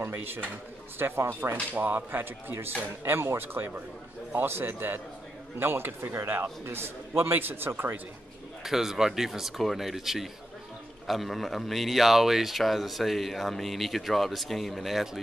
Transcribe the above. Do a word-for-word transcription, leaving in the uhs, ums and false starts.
Formation, Stefan Francois, Patrick Peterson, and Morris Claiborne all said that no one could figure it out. Just what makes it so crazy? Because of our defensive coordinator, Chief. I mean, he always tries to say, I mean, he could draw up the scheme and the athlete.